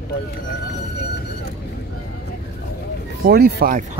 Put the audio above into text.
4,500.